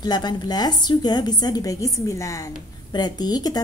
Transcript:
18 juga bisa dibagi 9. Berarti kita